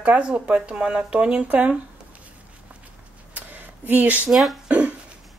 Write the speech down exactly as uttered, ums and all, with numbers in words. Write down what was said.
Заказывала, поэтому она тоненькая. Вишня.